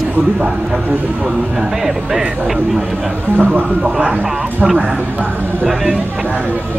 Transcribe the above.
คนที่ปานนะครับ คือเป๋นคนเชียงใหม่นะครับ แต่ว่าเปิ้นบอกว่าเนี่ย ถ้ามาเมืองปานเนี่ย เวลากิ๋นก็ได้